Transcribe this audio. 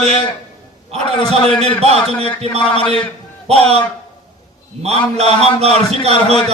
18 সালের নির্বাচনে একটি মারামারির পর মামলা হামলার শিকার হয়ে।